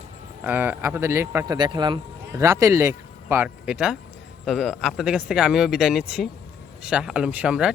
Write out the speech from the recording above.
আপনাদের লেক পার্কটা দেখালাম, রাতের লেক পার্ক এটা। তবে আপনাদের কাছ থেকে আমিও বিদায় নিচ্ছি। শাহ আলম সম্রাট।